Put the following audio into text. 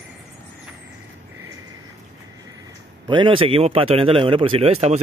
Bueno, seguimos patoneando la memoria por si lo ves. Estamos